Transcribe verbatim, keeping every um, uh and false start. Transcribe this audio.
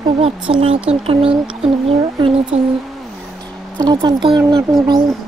को भी अच्छे like and comment and view आने चाहिए। चलो चलते हैं, हमने अपनी भाई।